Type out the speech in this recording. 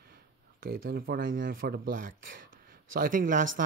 Okay, $24.99 for the black. So I think last time.